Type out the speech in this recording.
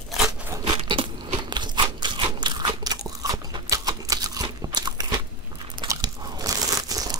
(no speech)